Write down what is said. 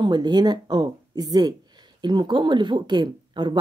اللي هنا. إزاي؟ المقاومة اللي فوق كام؟ 4.